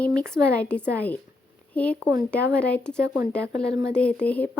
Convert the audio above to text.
Mix व्हरायटीचं आहे. हे कोणत्या व्हरायटीचं कोणत्या कलरमध्ये येते हे.